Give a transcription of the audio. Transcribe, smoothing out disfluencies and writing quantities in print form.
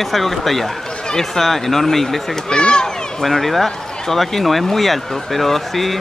Es algo que está allá, esa enorme iglesia que está ahí. Bueno, en realidad todo aquí no es muy alto, pero sí.